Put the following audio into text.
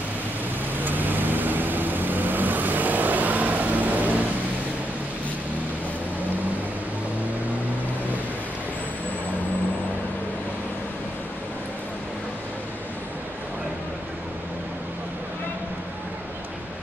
(no speech)